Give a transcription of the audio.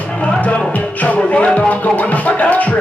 Double trouble, the alarm going off. I got.